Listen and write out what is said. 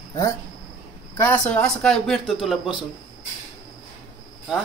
हा, काय असं असं काय भेटतं तुला बसून? हा.